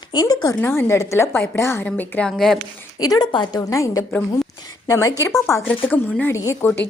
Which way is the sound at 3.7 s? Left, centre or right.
Left.